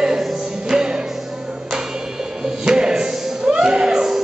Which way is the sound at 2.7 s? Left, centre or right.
Centre.